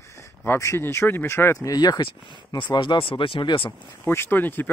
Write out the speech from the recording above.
Вообще ничего не мешает мне ехать, наслаждаться вот этим лесом. Очень тоненький.